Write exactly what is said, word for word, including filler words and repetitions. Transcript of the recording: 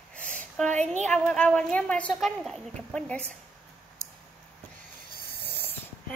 Kalau ini awal-awalnya masuk kan nggak gitu pedas.